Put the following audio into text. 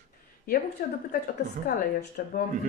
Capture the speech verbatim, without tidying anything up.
Ja bym chciała dopytać o tę mhm. skalę jeszcze, bo mhm.